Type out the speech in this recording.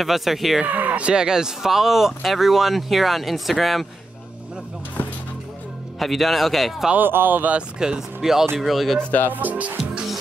Of us are here. So yeah, guys, follow everyone here on Instagram. Have you done it? Okay, follow all of us because we all do really good stuff.